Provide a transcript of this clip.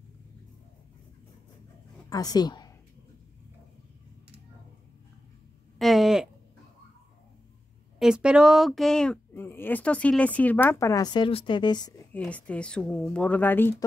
Así. Espero que esto sí les sirva para hacer ustedes su bordadito.